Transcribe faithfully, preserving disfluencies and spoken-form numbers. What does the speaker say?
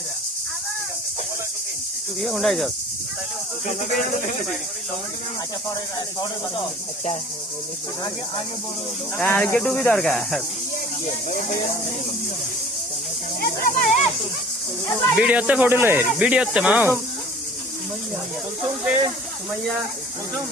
আর কে ডুবি দরকার। ভিডিওতে ফটো লই, ভিডিওতে মাও।